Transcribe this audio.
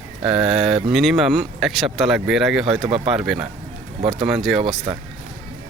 Minimum এক সপ্তাহ লাগবে, এর আগে হয়তো বা পারবে না, বর্তমান যে অবস্থা।